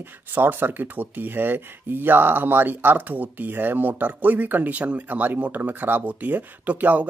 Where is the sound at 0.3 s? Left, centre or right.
Right.